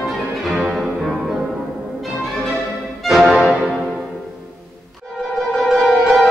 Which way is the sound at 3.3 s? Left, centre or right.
Centre.